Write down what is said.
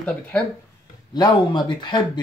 انت بتحب، لو ما بتحبش.